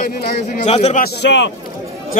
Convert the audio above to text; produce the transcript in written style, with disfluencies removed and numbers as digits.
6500।